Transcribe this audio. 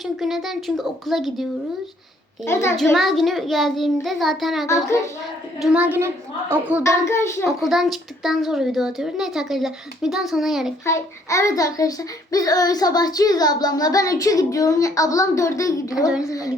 Çünkü neden? Çünkü okula gidiyoruz. Evet arkadaşlar. Cuma günü geldiğimde zaten arkadaşlar Cuma günü okuldan çıktıktan sonra video atıyoruz. Neyse arkadaşlar, videonun sonuna geldik. Hayır, evet arkadaşlar, biz öyle sabahçıyız ablamla. Ben 3'e gidiyorum, ablam 4'e gidiyor. Dördüncü sınıfa.